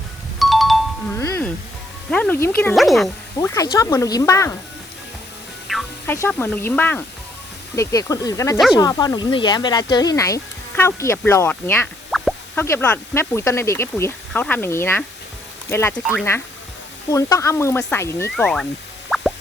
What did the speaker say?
แล้วหนูยิ้มกินอะไรอ่ะอุ้ยใครชอบเหมือนหนูยิ้มบ้าง ใครชอบเหมือนหนูยิ้มบ้าง เด็กๆคนอื่นก็น่าจะชอบเพราะหนูยิ้มหนูแย้มเวลาเจอที่ไหนข้าวเกรียบหลอดเงี้ยข้าวเกรียบหลอดแม่ปุ๋ยตอนเด็กๆแม่ปุ๋ยเขาทำอย่างนี้นะ เวลาจะกินนะ คุณต้องเอามือมาใส่อย่างนี้ก่อน